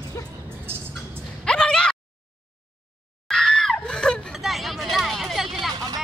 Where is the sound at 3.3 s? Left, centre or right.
Centre.